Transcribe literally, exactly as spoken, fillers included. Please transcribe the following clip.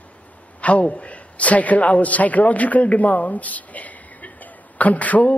How psycho- our psychological demands control.